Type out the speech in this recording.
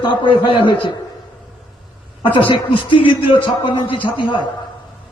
তারপরে এফআইআর হয়েছে। আচ্ছা, সেই কুস্তিগীরদেরও 56 ইঞ্চি ছাতি হয়?